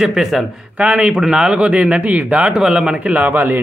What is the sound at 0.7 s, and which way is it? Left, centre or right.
Speech, centre.